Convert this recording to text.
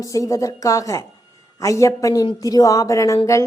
செய்வதற்காக ஐயப்பனின் திரு ஆபரணங்கள்.